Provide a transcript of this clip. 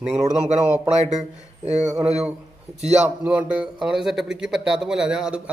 നിങ്ങളോട് നമുക്കങ്ങനെ ഓപ്പണായിട്ട് അങ്ങനെ ഒരു ചെയ്യാം എന്ന് പറഞ്ഞിട്ട് അങ്ങനെ ഒരു സെറ്റപ്പിലേക്ക് പറ്റാത്ത പോലെ ഞാൻ അത്.